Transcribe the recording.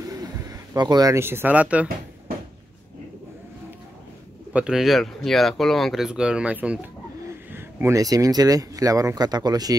Pe acolo era niște salată. Pătrunjel iar acolo, am crezut că nu mai sunt bune semințele și le-am aruncat acolo și.